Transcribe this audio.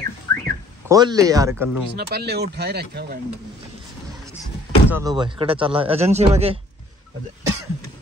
खोल ले यार कन्नू। इसने पहले उठाए रखा होगा। चलो भाई, कड़े चला एजेंसी में के।